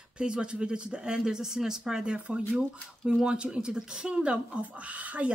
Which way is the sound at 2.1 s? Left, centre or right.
Right.